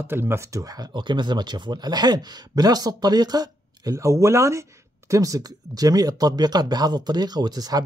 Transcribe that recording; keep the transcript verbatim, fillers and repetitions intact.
المفتوحة. okay، مثل ما تشوفون الحين بنفس الطريقة الأولاني تمسك جميع التطبيقات بهذه الطريقة وتسحب.